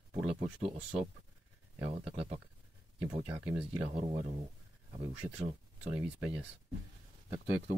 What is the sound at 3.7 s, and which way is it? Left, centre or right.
Speech, right.